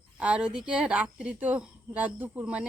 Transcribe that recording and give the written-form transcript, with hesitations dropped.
আর ওদিকে রাত্রি তো রাত দুপুর মানে।